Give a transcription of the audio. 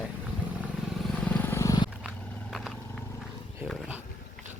हे बघा.